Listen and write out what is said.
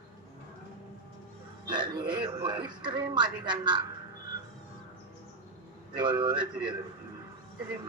ഇത്രയും മതി കണ്ണ. ഇച്ചിരി മതി, ഇച്ചിരി. ഇത്തിരി.